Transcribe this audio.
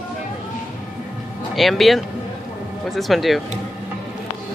Ambient? What's this one do?